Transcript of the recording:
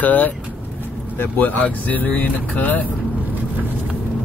Cut. That boy auxiliary in the cut.